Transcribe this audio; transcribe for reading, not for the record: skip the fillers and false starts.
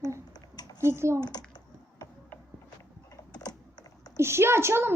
Heh, yıkıyorum. Işığı açalım.